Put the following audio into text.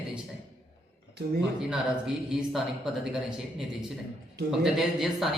नेत्यांशी नाही. तुम्ही माझी नाराजगी ही स्थानिक पदाधिकाऱ्यांशी, नेत्यांशी नाही. फक्त ते जे स्थानिक.